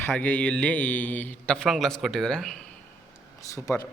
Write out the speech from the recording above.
ಹಾಗೆ ಇಲ್ಲಿ ಈ ಟಫ್ಲಾನ್ ಗ್ಲಾಸ್ ಕೊಟ್ಟಿದ್ದಾರೆ, ಸೂಪರ್.